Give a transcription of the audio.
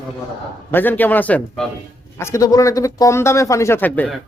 ভাইজান কেমন আছেন? আজকে তো বললেন একদম কম দামে ফার্নিচার থাকবে।